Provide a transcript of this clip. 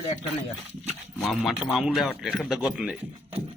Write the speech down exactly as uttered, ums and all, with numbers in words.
ఎట్టున్నాయో. మా మంట మామూలు లేవట్లేదు, ఎక్కడ దగ్గొస్తుంది.